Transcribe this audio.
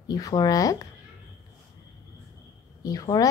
E for egg, E for